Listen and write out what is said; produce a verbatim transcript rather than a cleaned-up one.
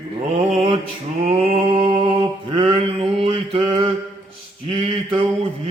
Браття, пильнуйте, стійте у.